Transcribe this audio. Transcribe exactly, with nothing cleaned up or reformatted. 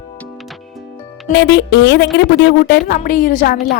പിന്നെ ഇത് ഏതെങ്കിലും പുതിയ കൂട്ടുകാർ നമ്മുടെ ഈ ഒരു ചാനൽ.